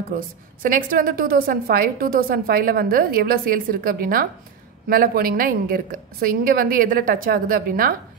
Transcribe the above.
Crores. So next வந்து 2005, 2005ல வந்து எவ்வளோ சேல்ஸ் இருக்குது அப்படின்னா மேலே போனீங்கன்னா இங்கே இருக்குது. ஸோ இங்கே வந்து எதில் டச் ஆகுது அப்படின்னா